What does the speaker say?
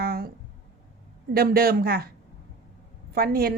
เดิมๆ ค่ะ ฝันเห็น